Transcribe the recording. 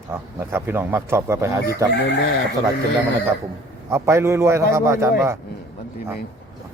เอานะครับพี่น้องมักชอบก็ไปหาหยิบจับ ไปเรื่อยๆ กับสลากกินแบ่งมานะครับผมเอาไปรวยๆนะครับอาจารย์ว่า วันที่ 1